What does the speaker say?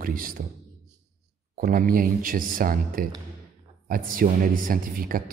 Cristo, con la mia incessante azione di santificazione.